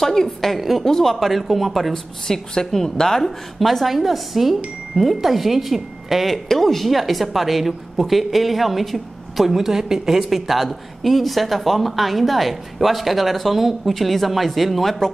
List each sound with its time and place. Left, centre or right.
0.0 s a woman's voice: centre
0.6 s a woman's voice: centre
0.8 s speech: centre
1.2 s a woman's voice: centre
2.2 s a woman's voice: left
3.3 s a woman's voice: centre
6.3 s a woman's voice: centre
9.5 s a woman's voice: centre
10.3 s a woman's voice: centre